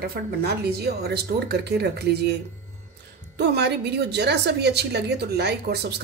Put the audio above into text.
फटाफट बना लीजिए और स्टोर करके रख लीजिए। तो हमारी वीडियो ज़रा सा भी अच्छी लगे तो लाइक और सब्सक्राइब।